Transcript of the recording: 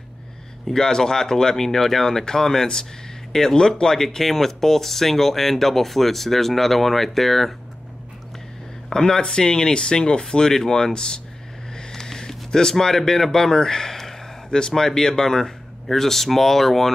You guys will have to let me know down in the comments. It looked like it came with both single and double flutes. So there's another one right there. I'm not seeing any single fluted ones. This might have been a bummer. This might be a bummer. Here's a smaller one.